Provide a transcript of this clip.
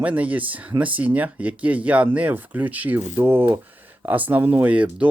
У мене є насіння, яке я не включив до основної, до